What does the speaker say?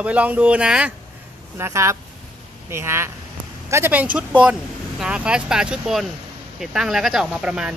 ไปลองดูนะครับ นี่ฮะ ก็จะเป็นชุดบนนะ crash bar ชุดบนติดตั้งแล้วก็จะออกมาประมาณ